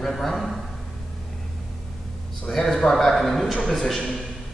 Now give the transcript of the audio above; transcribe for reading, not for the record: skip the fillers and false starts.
Red Brian. So the head is brought back in the neutral position.